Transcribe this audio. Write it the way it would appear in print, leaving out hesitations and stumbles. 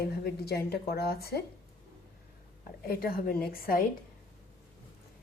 এইভাবে ডিজাইনটা করা আছে। আর এটা হবে নেক্সট সাইড।